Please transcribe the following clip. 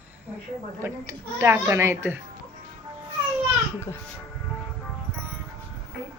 पण टाका नाही तर.